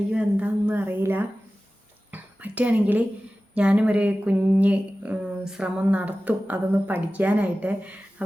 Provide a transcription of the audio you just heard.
എന്താണെന്ന് അറിയില്ല. പറ്റുകയാണെങ്കിൽ ഞാനും ഒരു കുഞ്ഞ് ശ്രമം നടത്തും അതൊന്ന് പഠിക്കാനായിട്ട്.